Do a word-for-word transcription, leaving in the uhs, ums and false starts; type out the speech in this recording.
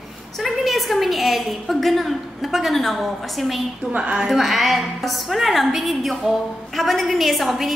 So, nagninias kami ni Ellie. Pag ganun, napag ganun ako kasi may Dumaan. Dumaan. Tapos wala lang, binidyo ko. Habang nagninias ako, binidyo.